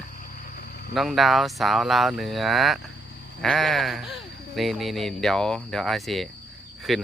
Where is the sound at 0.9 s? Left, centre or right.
Centre.